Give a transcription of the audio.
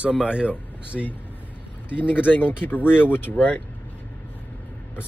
Something out here. See, these niggas ain't gonna keep it real with you, right? But